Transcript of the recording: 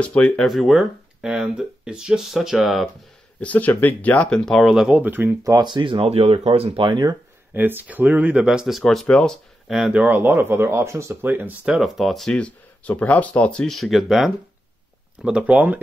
It's played everywhere, and it's just such a big gap in power level between Thoughtseize and all the other cards in Pioneer, and it's clearly the best discard spells, and there are a lot of other options to play instead of Thoughtseize, so perhaps Thoughtseize should get banned. But the problem